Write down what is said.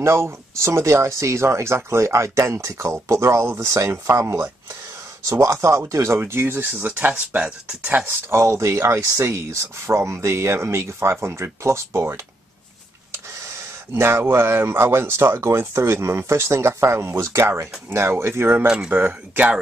No, some of the ICs aren't exactly identical, but they're all of the same family. So what I thought I would do is I would use this as a test bed to test all the ICs from the Amiga 500 Plus board. Now, I went and started going through them, and first thing I found was Gary. Now, if you remember, Gary